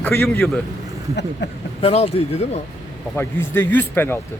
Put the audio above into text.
Kıyım yılı. Penaltıydı değil mi? Baba %100 penaltı.